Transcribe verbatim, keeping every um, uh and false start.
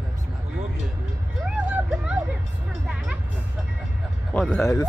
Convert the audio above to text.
Three locomotives for that. What the heck?